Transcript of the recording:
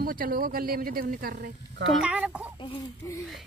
वो चलो गले में जो देखने कर रहे। तुम कहाँ रखो?